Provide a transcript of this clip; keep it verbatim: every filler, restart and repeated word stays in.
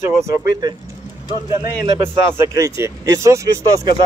Цього зробити, то для неї небеса закриті. Ісус Христос сказав.